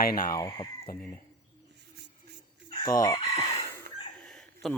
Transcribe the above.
ายหนาวครับตอนนี้เนี่ย ก็ ต้น